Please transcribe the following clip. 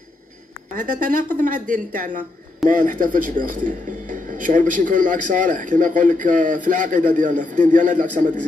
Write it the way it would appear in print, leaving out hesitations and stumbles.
هذا تناقض مع الدين تاعنا. ما نحتفلش به أختي، شغل باش نكون معك صالح كما يقول لك في العقيدة ديالنا، في الدين ديالنا، هاد العفسة ما.